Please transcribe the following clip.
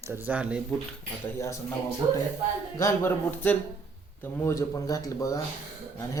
तर झालंय बूट. आता हे असं नवा बूट आहे, घाल बरं बूट, चल. तर मोजे पण घातले बघा आणि.